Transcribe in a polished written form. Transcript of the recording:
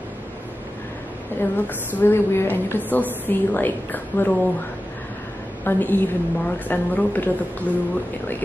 It looks really weird, and you can still see like little uneven marks and a little bit of the blue like.